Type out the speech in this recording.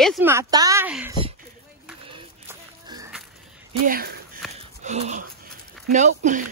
It's my thighs. Yeah. Nope.